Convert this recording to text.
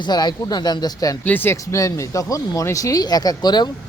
Sir, I could not understand, please explain me. তখন মনীষী এক এক করে।